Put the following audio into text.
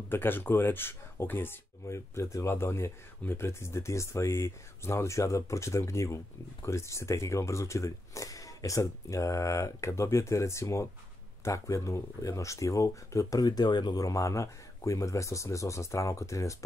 Da kažem koju reč o knjizi. Moj prijatelj Vlada, on mi je prijatelj iz detinjstva i znao da ću ja da pročitam knjigu, koristeći se tehnikama brzog čitanja. E sad, kad dobijete recimo takvu jedno štivo, to je prvi deo jednog romana koji ima 288 strana, oko 13.